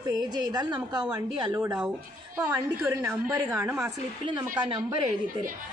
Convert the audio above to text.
പേ ചെയ്താൽ നമുക്ക് ആ വണ്ടി അലോഡ് ആവും. അപ്പോൾ ആ വണ്ടിക്കൊരു നമ്പർ കാണും. ആ സ്ലിപ്പിൽ നമുക്ക് ആ നമ്പർ എഴുതി തരും.